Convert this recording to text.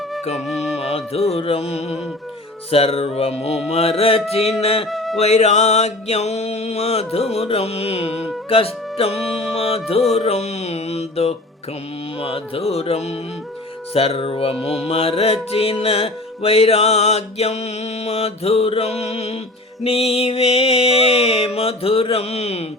దుఃఖం మధురం, సర్వము మరచిన వైరాగ్యం మధురం. కష్టం మధురం, దుఃఖం మధురం, సర్వము మరచిన వైరాగ్యం మధురం. నీవే మధురం.